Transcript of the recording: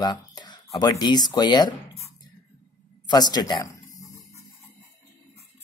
அப்போ D square first term.